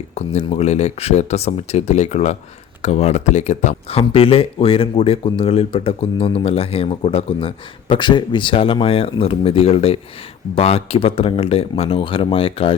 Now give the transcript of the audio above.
കുന്നിൻ മുകളിലെ ക്ഷേത്ര സമുച്ചയത്തിലേക്കുള്ള കവാടത്തിലേക്ക് എത്താം. ഹംപിയിലെ ഉയരം കൂടിയ കുന്നുകളിൽപ്പെട്ട കുന്നൊന്നുമല്ല ഹേമകൂട കുന്ന്. പക്ഷേ വിശാലമായ നിർമ്മിതികളുടെ ബാക്കി പത്രങ്ങളുടെ മനോഹരമായ കാഴ്ച.